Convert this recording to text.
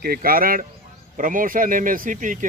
के कारण promotion MACP के।